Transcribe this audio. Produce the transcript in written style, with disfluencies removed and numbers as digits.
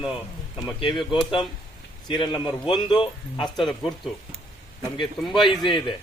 ನಮ್ಮ KV Gautam, serial number 1, ಹಸ್ತದ ಗುರುತು. ನಮಗೆ ತುಂಬಾ ಈಸಿ ಇದೆ.